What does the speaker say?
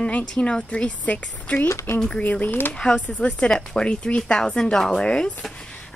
1903 6th Street in Greeley. House is listed at $43,000.